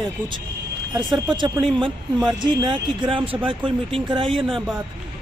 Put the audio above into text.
कुछ। और सरपंच अपनी मर्जी ना कि ग्राम सभा कोई मीटिंग कराई है ना बात।